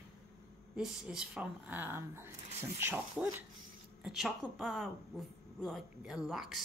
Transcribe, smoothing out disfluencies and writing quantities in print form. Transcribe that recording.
This is from some chocolate, a chocolate bar with like a Lux.